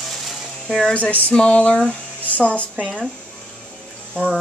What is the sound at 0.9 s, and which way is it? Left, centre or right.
A woman's voice, left.